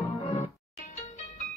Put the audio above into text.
(no speech)